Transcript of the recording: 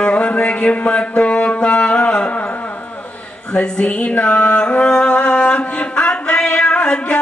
रहमतों का खजीना आ गया।